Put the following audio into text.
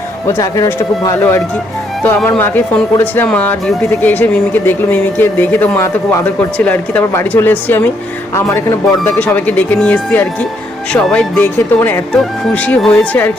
বলছে আখের রসটা খুব ভালো আর কি। তো আমার মাকে ফোন করেছিলাম, মা ডিউটি থেকে এসে মিমিকে দেখলো, মিমিকে দেখে তো মা তো খুব আদর করছিল আর কি। তারপর বাড়ি চলে এসেছি আমি। আমার এখানে বড়দাকে সবাইকে ডেকে নিয়ে এসেছি আর কি। সবাই দেখে তো মানে এত খুশি হয়েছে আর কি।